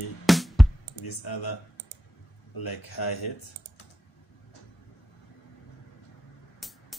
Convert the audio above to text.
This other like hi-hat.